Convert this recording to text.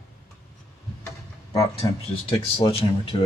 About tempted to just take a sledgehammer to